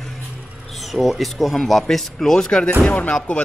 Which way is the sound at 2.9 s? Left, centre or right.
Left.